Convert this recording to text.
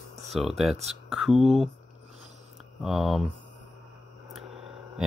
So that's cool.